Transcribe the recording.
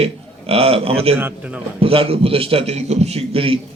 আমাদের প্রধান উপদেষ্টা তিনি খুব শীঘ্রই।